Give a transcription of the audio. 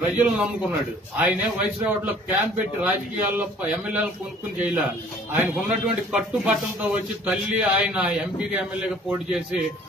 ప్రజలు నమ్ముకున్నాడు. ఆయనే వైస్రావులో క్యాంప్ పెట్టి రాజకీయాల్లో ఎమ్మెల్యేలు కొనుక్కుని చేయలే. ఆయనకున్నటువంటి కట్టుబట్టలతో వచ్చి తల్లి ఆయన ఎంపీగా ఎమ్మెల్యేగా పోటీ చేసి.